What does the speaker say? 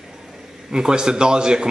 In queste dosi è